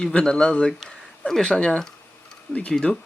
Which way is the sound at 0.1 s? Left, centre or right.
Centre.